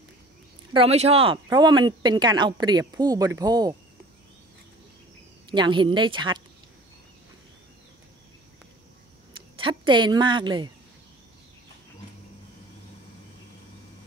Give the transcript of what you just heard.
เราไม่ชอบเพราะว่ามันเป็นการเอาเปรียบผู้บริโภค อย่างเห็นได้ชัด ชัดเจนมากเลย